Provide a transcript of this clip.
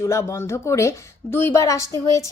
চুলা বন্ধ করে দুইবার আসতে হয়েছে।